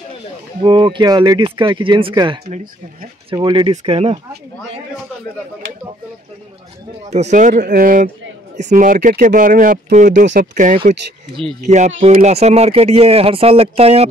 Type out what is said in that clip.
वो क्या लेडीज़ का है कि जेंट्स का है? लेडीज़ का है। अच्छा, वो लेडीज़ का है ना। तो सर इस मार्केट के बारे में आप दो शब्द कहें कुछ। जी। कि आप ल्हासा मार्केट ये हर साल लगता है यहाँ?